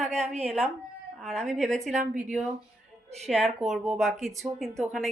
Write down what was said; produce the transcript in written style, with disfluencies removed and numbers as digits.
আগে আমি এলাম, আর আমি ভেবেছিলাম ভিডিও শেয়ার করব বা কিছু, কিন্তু ওখানে।